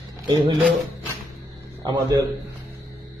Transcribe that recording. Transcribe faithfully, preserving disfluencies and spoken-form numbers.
এই হইল আমাদের।